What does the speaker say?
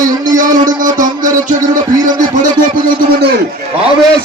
എണ്ണിയാലൊടുങ്ങാത്ത അംഗരക്ഷകരുടെ പീരങ്കി പടക്കോപ്പുകൾക്ക് മുന്നിൽ ആവേശ.